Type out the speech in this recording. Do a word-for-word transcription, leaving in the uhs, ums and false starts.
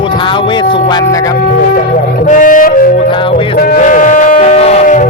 ท้าวเวสสุวรรณนะครับ ปู่ท้าวเวสสุวรรณนะครับแล้วก็